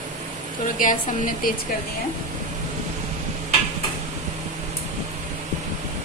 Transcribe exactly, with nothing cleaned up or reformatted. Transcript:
थोड़ा गैस हमने तेज कर दिया है।